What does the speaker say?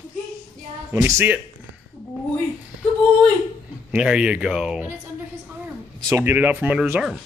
Okay. Yeah. Let me see it. Good boy. Good boy. There you go. But it's under his arm. So get it out from under his arm.